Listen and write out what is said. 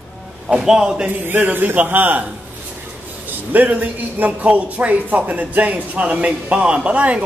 A wall that he literally behind. Literally eating them cold trays, talking to James, trying to make bond. But I ain't gonna.